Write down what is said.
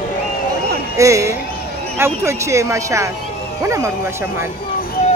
Akutochema sha. Ona maruva shamwari.